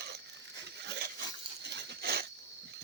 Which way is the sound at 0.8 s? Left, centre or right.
Right.